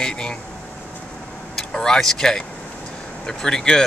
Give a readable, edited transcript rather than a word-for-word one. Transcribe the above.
Eating a rice cake. They're pretty good.